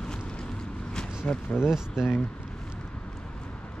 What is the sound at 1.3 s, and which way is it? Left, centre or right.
Speech, left.